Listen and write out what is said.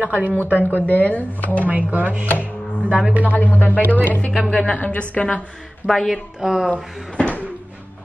Nakalimutan ko din. Oh my gosh. Ang dami ko nakalimutan. By the way, I think I'm just gonna buy it.